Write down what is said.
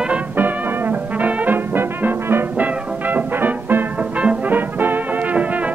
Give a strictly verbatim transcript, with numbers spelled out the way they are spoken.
(no speech)